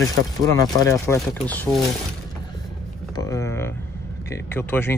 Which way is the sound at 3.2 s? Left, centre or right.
Centre.